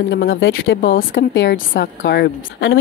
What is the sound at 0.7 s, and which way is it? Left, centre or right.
A woman's voice, left.